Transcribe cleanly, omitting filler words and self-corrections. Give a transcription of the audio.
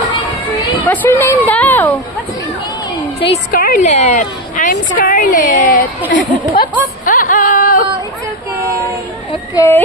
What's your name daw? What's your name? Say Scarlett. I'm Scarlett. Oops. Uh-oh. Oh, it's okay. Okay.